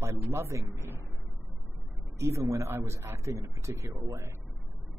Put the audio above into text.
By loving me, even when I was acting in a particular way.